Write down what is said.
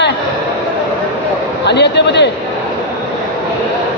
खाली येते मध्ये.